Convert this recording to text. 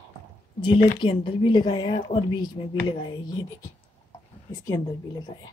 जिलद के अंदर भी लगाया और बीच में भी लगाया, ये देखिए इसके अंदर भी लगाया।